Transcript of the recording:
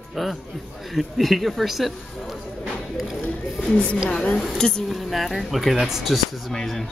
You get first sip? Does it matter? Does it really matter? Okay, that's just as amazing.